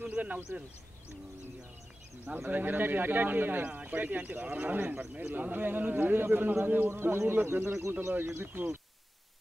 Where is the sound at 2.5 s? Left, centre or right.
Right.